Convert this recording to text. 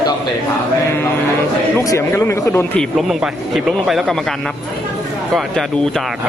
ลูกเสียเหมือนกันลูกหนึงก็คือโดนถีบล้มลงไปถีบล้มลงไปแล้วกรรมการนับ ก็อาจจะดูจาก